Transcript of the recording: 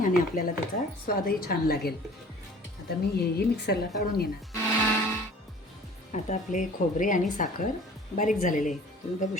आणि आपल्याला त्याचा स्वादही छान लागेल. आता मी हेही मिक्सरला काढून घेणार. आता आपले खोबरे आणि साखर बारीक झालेले आहे, तुम्ही बघू.